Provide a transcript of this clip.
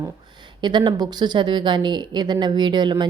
ఏదన్నా బుక్స్ చదివి కానీ, ఏదన్నా వీడియోలు.